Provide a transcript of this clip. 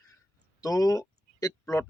તો એક પ્લોટ.